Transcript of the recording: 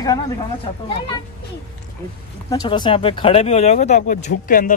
दिखाना चाहता हूँ आपको, इतना छोटा सा यहाँ पे खड़े भी हो जाओगे तो आपको झुक के अंदर।